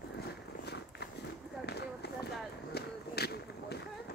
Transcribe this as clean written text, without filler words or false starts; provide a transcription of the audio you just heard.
Так, вот да, побольше.